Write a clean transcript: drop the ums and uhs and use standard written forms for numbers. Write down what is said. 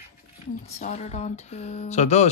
It's soldered onto. So those